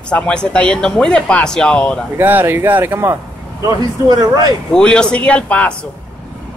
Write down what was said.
Samuel se está yendo muy despacio ahora. You got it, you got it, come on. No, he's doing it right. Julio sigue al paso.